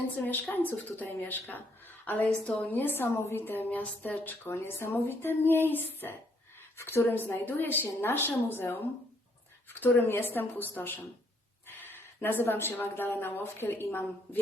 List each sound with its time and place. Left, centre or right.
0.3 s a woman's voice: left